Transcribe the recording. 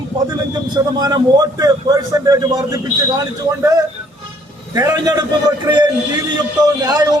15% vote percentage വർദ്ധിപ്പിച്ച് കാണിച്ചുകൊണ്ട് തെരഞ്ഞെടുപ്പ് പ്രക്രിയയെ നീതിയുക്തവും ന്യായവും.